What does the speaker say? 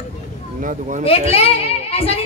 ना दुकान में। एक ले, ऐसा नहीं।